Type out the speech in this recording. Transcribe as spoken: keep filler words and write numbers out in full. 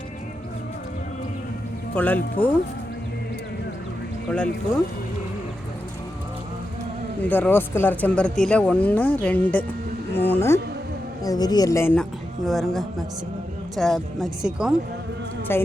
குழல் பூ, குழல் பூ. இந்த ரோஸ் கலர் செம்பருத்தியில் ஒன்று, ரெண்டு, மூணு. இது விரியல்ல என்ன. இங்கே பாருங்க, மெக்சி ச மெக்சிகோ.